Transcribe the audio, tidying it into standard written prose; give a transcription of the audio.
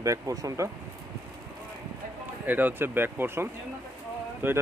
Back পোর্শনটা, এটা হচ্ছে ব্যাক পোর্শন। তো এটা।